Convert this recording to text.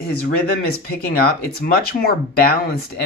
His rhythm is picking up. It's much more balanced.